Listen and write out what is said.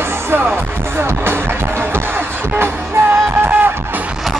So, I want you now.